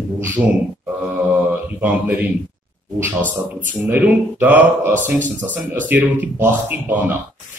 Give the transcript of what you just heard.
Բուժում հիվանդներին բուժհաստատություններում, դա, ասենք, սենց ասեմ, ըստ երևույթի բախտի բան է։